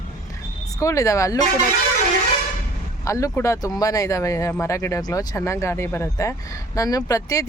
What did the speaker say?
School ಇದ್ದಾವೆ. ಅಲ್ಲೂ ಕೂಡ ತುಂಬಾ ಇದ್ದಾವೆ ಮರ ಗಿಡಗಳು. ಚೆನ್ನಾಗಿ ಗಾಳಿ ಬರುತ್ತೆ. ನಾನು ಪ್ರತಿ.